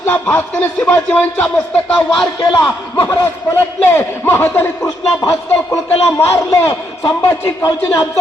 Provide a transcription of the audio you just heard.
भास्करने शिवाजींच्या मस्तका वार केला, महाराज पलटले. महाराजांनी कृष्णा भास्कर कुलकला मारलं. संभाजी कवचीने.